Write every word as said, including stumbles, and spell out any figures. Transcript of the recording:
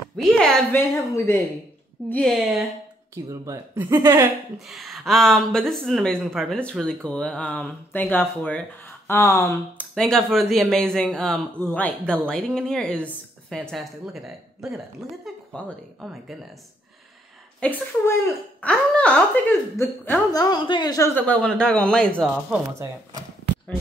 We have been, haven't we, baby? Yeah. Cute little butt. um, but this is an amazing apartment. It's really cool. Um, thank God for it. Um, thank God for the amazing um light. The lighting in here is fantastic. Look at that. Look at that. Look at that quality. Oh my goodness. Except for when, I don't know. I don't think it, the, I don't, I don't think it shows up well when the doggone light's off. Hold on one second.